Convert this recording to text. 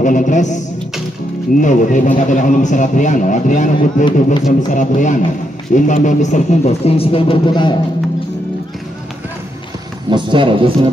Walang tres. No good. Rebound battle ako ng Mr. Adriano. Adriano, good play 2 points from Mr. Adriano. Inbound by Mr. Quintos. Change favor po tayo. Mosquero, gusto na.